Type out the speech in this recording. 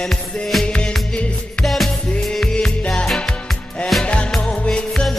Them saying this, them saying that, and I know it's a